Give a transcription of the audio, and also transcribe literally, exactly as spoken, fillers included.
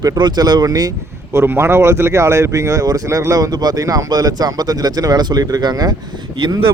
Petrol செலவு பண்ணி ஒரு மன உளைச்சலுக்கே ஆளாயிருப்பீங்க. ஒரு சிலர்லாம் வந்து பார்த்தீங்கன்னா ஐம்பது லட்சம், ஐம்பத்தஞ்சு லட்சம்னு வேலை சொல்லிட்டு இருக்காங்க. இந்த.